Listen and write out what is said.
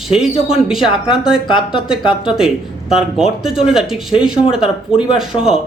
সেই যখন বিষে আক্রান্ত হয়ে কাতরাতে কাতরাতে তার গর্তে চলে যায়, ঠিক সেই সময় তার পরিবার সহ।